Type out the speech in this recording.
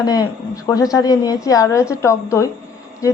খোসা ছাড়িয়ে নিয়েছি। আর রয়েছে টক দই।